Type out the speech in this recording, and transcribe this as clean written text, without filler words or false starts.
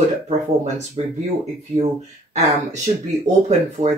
Performance review if you should be open for.